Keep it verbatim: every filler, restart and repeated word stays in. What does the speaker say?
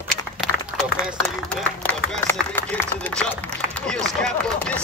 The faster you back, the faster they get to the top. Here's Cap on this.